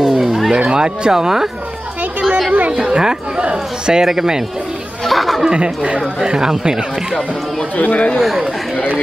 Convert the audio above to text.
Lain macam ah. Saya cameraman. Ha? Saya recommend. Amin.